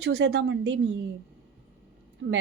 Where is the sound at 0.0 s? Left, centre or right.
Right.